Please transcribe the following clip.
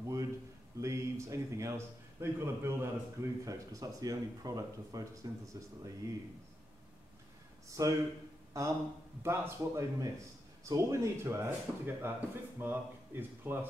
Wood, leaves, anything else. They've got to build out of glucose because that's the only product of photosynthesis that they use. So that's what they miss. So all we need to add to get that fifth mark is plus